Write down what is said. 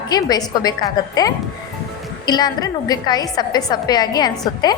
ಬೇಯಿಸ್ಕೋಬೇಕಾಗತ್ತೆ. ಇಲ್ಲಾಂದರೆ ನುಗ್ಗೆಕಾಯಿ ಸಪ್ಪೆ ಸಪ್ಪೆಯಾಗಿ ಅನಿಸುತ್ತೆ.